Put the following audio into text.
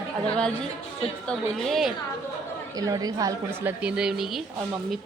अग्रवाल जी, कुछ तो बोलिए. ಇಲ್ಲಿ ನೋಡ್ರಿ, ಹಾಲು ಕುಡಿಸ್ಲತ್ತೀನಿ ರೀ ಇವನಿಗೆ. ಅವ್ರ ಮಮ್ಮಿ.